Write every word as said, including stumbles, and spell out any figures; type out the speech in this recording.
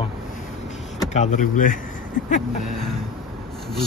Кадры, бля. Да.